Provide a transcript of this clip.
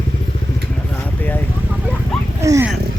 Ate ay.